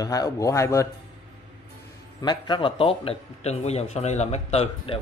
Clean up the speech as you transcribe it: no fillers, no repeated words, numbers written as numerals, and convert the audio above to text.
Hai ốp gỗ hai bên. Mắt rất là tốt, đặc trưng của dòng Sony là mắt từ đều.